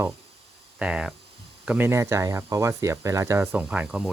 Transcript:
แต่ก็ไม่แน่ใจครับ เพราะว่าเสียบไปแล้วจะส่งผ่านข้อมูล